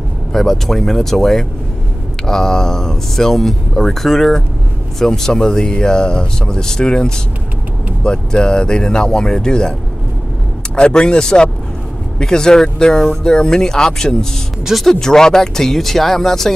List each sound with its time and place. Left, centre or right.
0.3 s speech: centre
10.8 s speech: left
13.0 s speech: centre